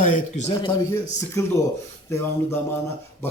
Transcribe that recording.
Gayet güzel. Tabii ki sıkıldı o. Devamlı damağına.